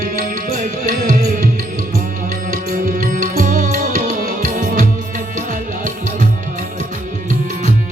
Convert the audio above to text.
बटवी. हो कशाला.